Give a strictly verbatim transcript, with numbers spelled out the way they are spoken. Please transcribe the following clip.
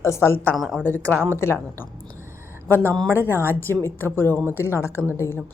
സ്ഥലത്താണ്, അവിടെ ഒരു ഗ്രാമത്തിലാണ് കേട്ടോ. അപ്പം നമ്മുടെ രാജ്യം ഇത്ര പുരോഗമനത്തിൽ നടക്കുന്നുണ്ടെങ്കിലും.